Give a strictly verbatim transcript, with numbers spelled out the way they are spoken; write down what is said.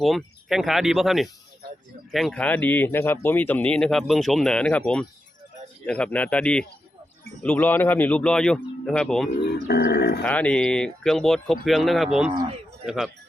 ผมแข้งขาดีบ่ครับนี่ แข้งขาดีนะครับบ่มีตำหนินะครับเบิ้งชมหนานะครับ ผม นะครับหน้าตาดี รูปรอนะครับนี่รูปรออยู่นะครับ ผม ขานี่เครื่องบดครบเครื่องนะครับ ผม นะครับ